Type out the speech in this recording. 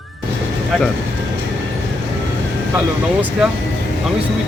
Hello, নমস্কার। আমি সুমিত।